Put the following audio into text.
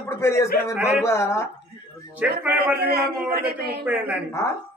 ఇప్పుడు పెళ్లి చేసుకున్నా మీరు బల్బు కదా? చెప్పే 30 ఏళ్ళని. ఆ?